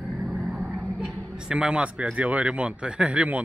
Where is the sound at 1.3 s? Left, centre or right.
Centre.